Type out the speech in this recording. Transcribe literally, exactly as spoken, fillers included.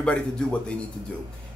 Everybody to do what they need to do.